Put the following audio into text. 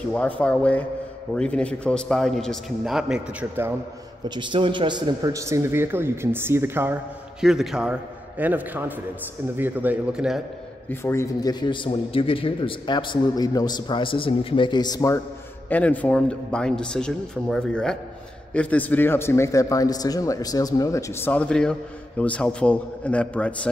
You are far away, or even if you're close by and you just cannot make the trip down, but you're still interested in purchasing the vehicle, you can see the car, hear the car, and have confidence in the vehicle that you're looking at before you even get here. So when you do get here, there's absolutely no surprises, and you can make a smart and informed buying decision from wherever you're at. If this video helps you make that buying decision, let your salesman know that you saw the video, it was helpful, and that Brett sent.